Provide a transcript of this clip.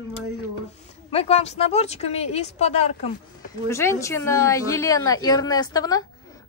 Мы к вам с наборчиками и с подарком. Ой, женщина спасибо. Елена Эрнестовна.